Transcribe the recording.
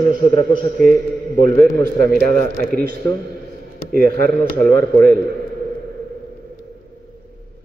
No es otra cosa que volver nuestra mirada a Cristo y dejarnos salvar por Él.